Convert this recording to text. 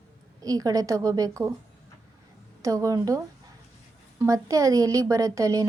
ಈ ಕಡೆ ತಗೋಬೇಕು. ತಗೊಂಡು ಮತ್ತೆ ಅದು ಎಲ್ಲಿಗೆ ಬರುತ್ತೆ ಅಲ್ಲಿ.